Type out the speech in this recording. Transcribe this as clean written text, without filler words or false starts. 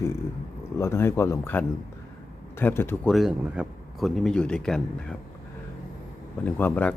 ถือ เราต้องให้ความสำคัญ แทบจะทุกเรื่องนะครับ คนที่ไม่อยู่ด้วยกันนะครับ วันหนึ่งความรัก